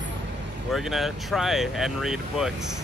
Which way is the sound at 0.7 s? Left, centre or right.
Centre.